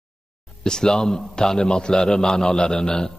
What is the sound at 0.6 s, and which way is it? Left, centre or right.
A man's voice, centre.